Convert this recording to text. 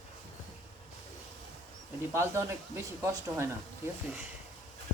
এটি পালতে অনেক বেশি কষ্ট হয় না, ঠিক আছে।